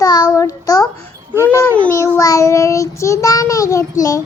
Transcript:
आवडतो, म्हणून मी वालळीचे दाणे घेतले.